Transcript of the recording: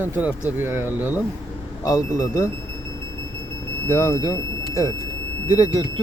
Ön tarafta bir ayarlayalım. Algıladı. Devam ediyorum. Evet. Direkt öttü.